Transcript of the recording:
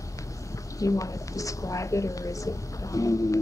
Do you want to describe it, or is it?